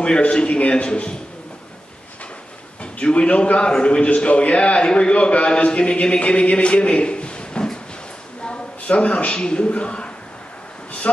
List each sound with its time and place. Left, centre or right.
0.3 s a man's voice: left
2.8 s a man's voice: left